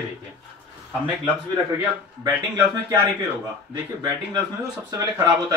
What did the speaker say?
देखिए हमने ग्लव्स भी रख रखे। अब बैटिंग ग्लव्स में क्या रिपेयर होगा, देखिए बैटिंग ग्लव्स में जो सबसे पहले खराब होता है।